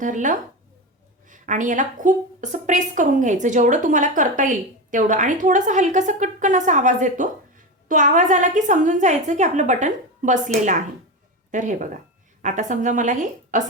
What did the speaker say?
धरलं आणि याला खूप असं प्रेस करून घ्यायचं, जेवढं तुम्हाला करता येईल तेवढं. आणि थोडासा हलकासा कटकन असा आवाज येतो, तो आवाज आला की समजून जायचं की आपलं बटन बसलेलं आहे. तर हे बघा, आता समजा मला हे असं.